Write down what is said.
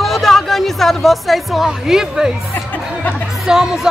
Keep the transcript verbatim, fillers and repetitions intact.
Tudo organizado, vocês são horríveis. Somos